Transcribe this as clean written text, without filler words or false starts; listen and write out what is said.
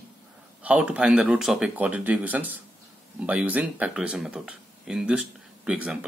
How to find the roots of a quadratic equations by using factorization method in this two examples.